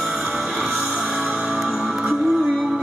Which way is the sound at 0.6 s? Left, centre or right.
Centre.